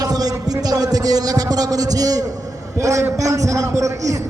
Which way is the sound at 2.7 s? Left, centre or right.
Right.